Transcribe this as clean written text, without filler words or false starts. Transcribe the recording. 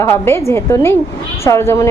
হবে, যেহেতু নেই সরজমিনে।